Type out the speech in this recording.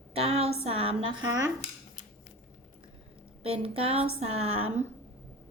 93 นะคะ เป็น 93